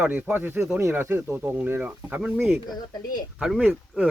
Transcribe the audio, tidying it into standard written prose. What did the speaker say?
นี่พ่อสิซื้อตัวนี้ล่ะซื้อตัวตรงนี่ล่ะคันมันมี ลอตเตอรี่ คันมันมีเออ